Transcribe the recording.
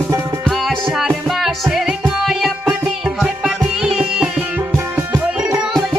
আষাঢ় মাসের নয়া পানি, হায় পানি হইল।